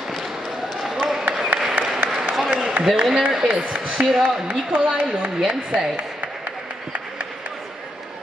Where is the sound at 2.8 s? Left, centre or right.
Centre.